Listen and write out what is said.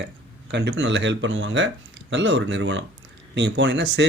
கண்டிப்பாக நல்லா ஹெல்ப் பண்ணுவாங்க. நல்ல ஒரு நிறுவனம். நீங்கள் போனீங்கன்னா.